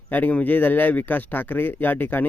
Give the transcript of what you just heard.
या ठिकाणी विजयी झालेला आहे विकास ठाकरे या ठिकाणी.